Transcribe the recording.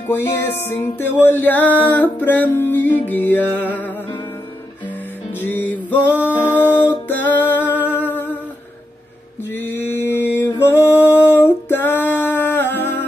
Conheço em teu olhar pra me guiar de volta, de volta.